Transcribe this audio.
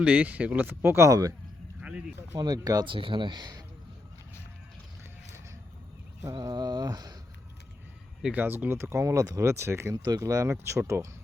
এগুলো তো পোকা হবে। অনেক গাছ এখানে। এই গাছগুলো তো কমলা ধরেছে, কিন্তু এগুলো অনেক ছোট।